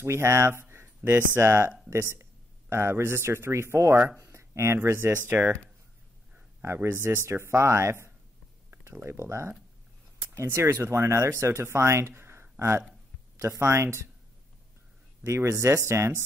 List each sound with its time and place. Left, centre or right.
0.0 s speech: right
1.4 s speech: right
4.2 s a sound: right
4.8 s speech: right
6.6 s speech: right
15.2 s speech: right